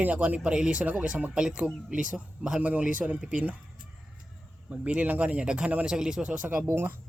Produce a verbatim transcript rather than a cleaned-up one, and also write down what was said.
Niya ako ani para iliso nako kaysa magpalit kog liso. Mahal man yung liso ng pipino. Magbili lang ko niya. Daghan naman na siya liso sa usa ka bunga.